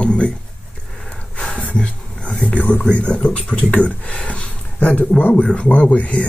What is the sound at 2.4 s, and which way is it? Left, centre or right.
Speech, left.